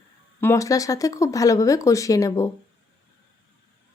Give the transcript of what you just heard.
মশলার সাথে খুব ভালোভাবে কষিয়ে নেব।